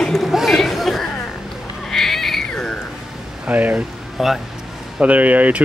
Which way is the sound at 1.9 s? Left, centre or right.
Centre.